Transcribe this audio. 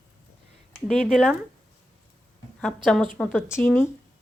দিয়ে দিলাম হাফ চামচ মতো চিনি।